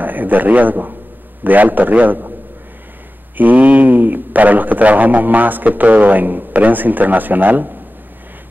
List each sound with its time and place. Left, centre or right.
0.0 s a man's voice: right
3.3 s a man's voice: right